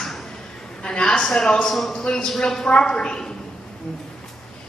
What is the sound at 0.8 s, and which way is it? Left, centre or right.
A woman's voice, left.